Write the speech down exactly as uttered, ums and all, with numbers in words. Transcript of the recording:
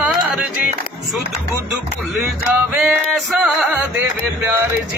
जी, सुध बुध भूल जावे ऐसा देवे प्यार जी।